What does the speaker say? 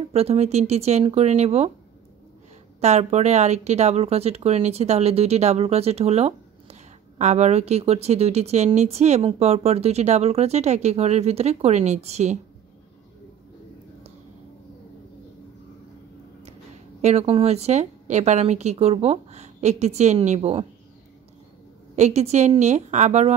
প্রথমে 3টি চেন করে নেব, তারপরে আরেকটি ডাবল ক্রচেট করে নিচ্ছি, তাহলে 2টি ডাবল ক্রচেট হলো। আবারও কি করছি, 2টি চেন নিচ্ছি এবং পরপর 2টি ডাবল ক্রচেট একই ঘরের ভিতরে করে নিচ্ছি। এরকম হয়েছে। এবার আমি কি করব, একটি চেন নিব। একটি চেন নিয়ে আবারও